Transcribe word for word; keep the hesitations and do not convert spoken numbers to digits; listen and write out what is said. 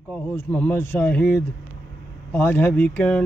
का होस्ट मोहम्मद शाहिद। आज है वीकेंड।